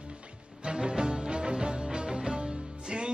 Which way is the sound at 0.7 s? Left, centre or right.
Right.